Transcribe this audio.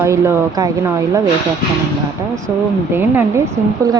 కాగిన ఆయిల్లో వేసేస్తాను అనమాట. సో ఇదేంటంటే సింపుల్గా.